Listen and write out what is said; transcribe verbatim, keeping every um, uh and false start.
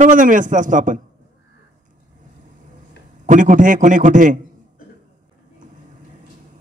सर्वजण व्यस्त असतो आपण, कुणी कुठे कुणी कुठे.